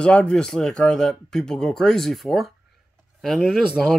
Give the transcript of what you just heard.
Is obviously a car that people go crazy for, and it is the Honda.